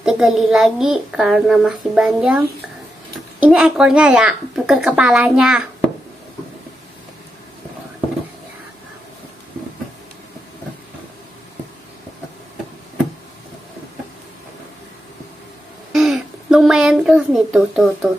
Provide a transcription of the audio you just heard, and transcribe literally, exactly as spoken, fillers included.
Digali lagi karena masih panjang. Ini ekornya ya, bukan kepalanya. Lumayan keras nih, tuh, tuh, tuh.